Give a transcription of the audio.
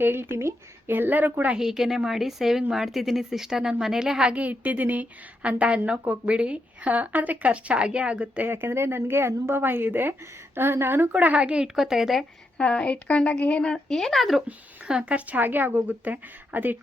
ಹೇಳ್ತೀನಿ, ಎಲ್ಲರೂ ಕೂಡ ಹೀಗೇ ಮಾಡಿ. ಸೇವಿಂಗ್ ಮಾಡ್ತಿದ್ದೀನಿ ಸಿಸ್ಟರ್, ನಾನು ಮನೇಲೇ ಹಾಗೆ ಇಟ್ಟಿದ್ದೀನಿ ಅಂತ ಅನ್ನೋಕೆ ಹೋಗ್ಬೇಡಿ. ಆದರೆ ಖರ್ಚು ಹಾಗೇ ಆಗುತ್ತೆ. ಯಾಕೆಂದರೆ ನನಗೆ ಅನುಭವ ಇದೆ, ನಾನು ಕೂಡ ಹಾಗೆ ಇಟ್ಕೋತಾ ಇದ್ದೆ. ಇಟ್ಕೊಂಡಾಗ ಏನಾದರೂ ಖರ್ಚು ಹಾಗೆ ಆಗೋಗುತ್ತೆ. ಅದು.